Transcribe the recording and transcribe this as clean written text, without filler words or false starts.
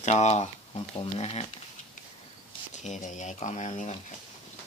จอของผมนะฮะ โอเคเดี๋ยวย้ายกล้องมาตรงนี้ก่อนครับ